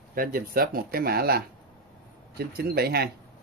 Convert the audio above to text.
Lên dùm shop một cái mã là 9972.